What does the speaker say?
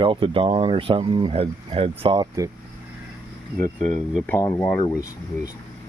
Delta Dawn or something had thought that the pond water was